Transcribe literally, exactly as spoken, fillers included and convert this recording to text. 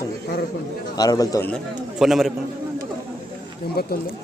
ఆరు రూపాయలతో ఉంది. ఫోన్ నెంబర్ చెప్పండి. ಎಂಬತ್ತೊಂದು.